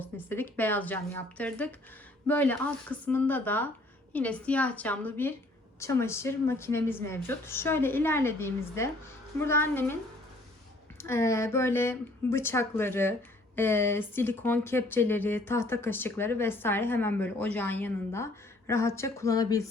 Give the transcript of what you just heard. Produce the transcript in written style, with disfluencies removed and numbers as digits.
İstedik. Beyaz cam yaptırdık. Böyle alt kısmında da yine siyah camlı bir çamaşır makinemiz mevcut. Şöyle ilerlediğimizde burada annemin böyle bıçakları, silikon kepçeleri, tahta kaşıkları vesaire hemen böyle ocağın yanında rahatça kullanabilsin.